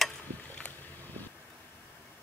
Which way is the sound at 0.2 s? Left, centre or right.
Left.